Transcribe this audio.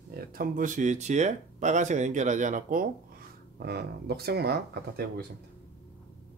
예, 텀블 스위치에 빨간색은 연결하지 않았고 녹색만 갖다 대보겠습니다.